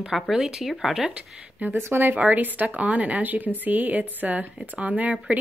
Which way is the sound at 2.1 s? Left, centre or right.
Right.